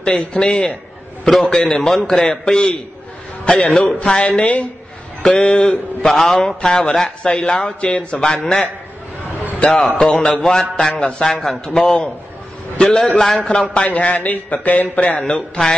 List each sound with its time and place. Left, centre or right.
0.0 s a man's voice: centre
5.2 s a man's voice: centre
6.0 s a man's voice: centre
9.8 s a man's voice: centre
11.3 s a man's voice: centre
13.8 s speech: left